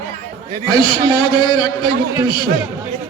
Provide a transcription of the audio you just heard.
আইসি মহোদয়ের একটাই উদ্দেশ্য।